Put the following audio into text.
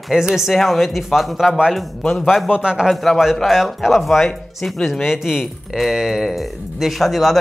Exercer realmente de fato um trabalho. Quando vai botar uma carga de trabalho para ela, ela vai simplesmente deixar de lado.